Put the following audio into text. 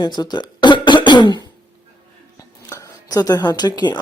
Co te haczyki.